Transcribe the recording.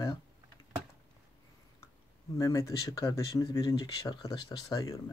Mehmet Işık kardeşimiz birinci kişi arkadaşlar, sayıyorum.